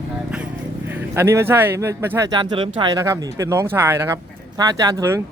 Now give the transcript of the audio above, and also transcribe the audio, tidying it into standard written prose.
อันนี้ไม่ใช่อาจารย์เฉลิมชัยนะครับ นี่เป็นน้องชายนะครับ ถ้าอาจารย์เฉลิม